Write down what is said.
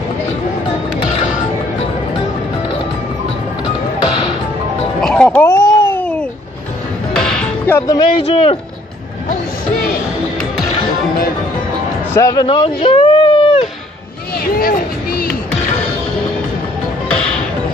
Oh! Got the major! Oh shit! 700! Yeah, that's what we need.